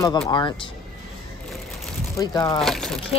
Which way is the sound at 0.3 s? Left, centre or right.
Centre.